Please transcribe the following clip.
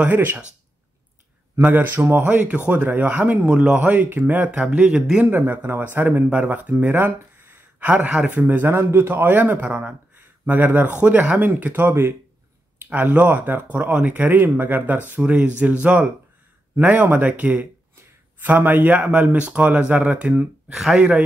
ظاهرش هست. مگر شماهایی که خود را یا همین ملاهایی که می تبلیغ دین را می‌کنه و سر منبر وقتی می‌رن هر حرفی می‌زنن دو تا آیه میپرانن، مگر در خود همین کتاب الله در قرآن کریم، مگر در سوره زلزال نیامده که فمن یعمل مثقال ذره خیرا.